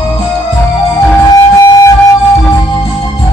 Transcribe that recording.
(no speech)